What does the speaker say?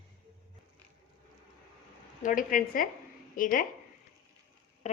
ನೋಡಿ ಫ್ರೆಂಡ್ಸ್, ಈಗ.